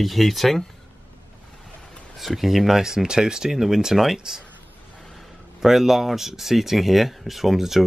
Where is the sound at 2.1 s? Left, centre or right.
Centre.